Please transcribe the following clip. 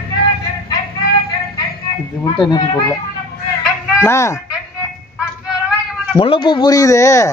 இது மட்டும் என்னன்னு தெரியல. அண்ணா, முல்லைப்பூ புரியுது.